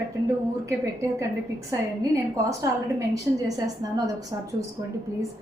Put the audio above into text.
పెట్టండి, ఊరికే పెట్టేకండి పిక్స్ అవన్నీ. నేను cost already mention చేసేస్తున్నాను, అది ఒకసారి చూసుకోండి ప్లీజ్.